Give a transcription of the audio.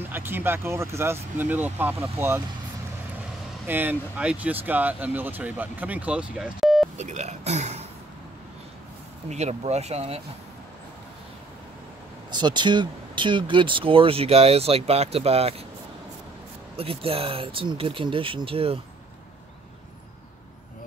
I came back over because I was in the middle of popping a plug, and I just got a military button. Come in close, you guys. Look at that. Let me get a brush on it. So two good scores, you guys, like back to back. Look at that. It's in good condition too.